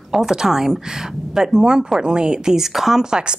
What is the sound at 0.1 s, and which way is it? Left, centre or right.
Speech, centre.